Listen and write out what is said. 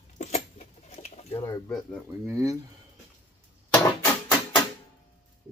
Get our bit that we need.